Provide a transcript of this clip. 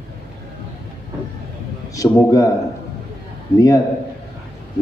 Semoga niat.